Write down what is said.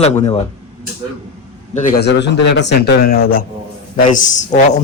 লাগবো নি আবার? এটা ঠিক আছে, রসুন দিলে একটা সেন্ট আলাদা। গাইস, ও।